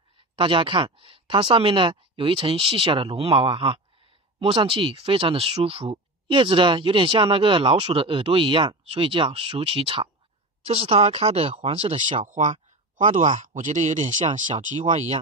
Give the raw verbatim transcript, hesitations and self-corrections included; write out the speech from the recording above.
大家看，它上面呢有一层细小的绒毛啊哈，摸上去非常的舒服。叶子呢有点像那个老鼠的耳朵一样，所以叫鼠曲草。这是它开的黄色的小花，花朵啊，我觉得有点像小菊花一样。